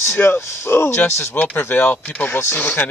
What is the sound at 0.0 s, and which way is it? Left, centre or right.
Speech, left.